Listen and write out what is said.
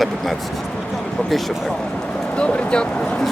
На 15. Поки що так. Добре, дякую.